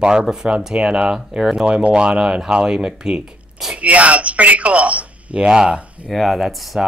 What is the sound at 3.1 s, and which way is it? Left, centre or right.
Zipper, right.